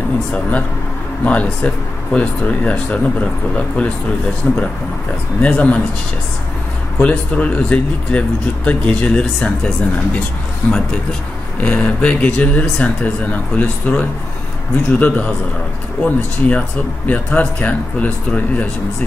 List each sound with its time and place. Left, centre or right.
0.3 s speech: centre
4.4 s speech: left
5.4 s speech: centre
7.0 s speech: centre
11.6 s speech: centre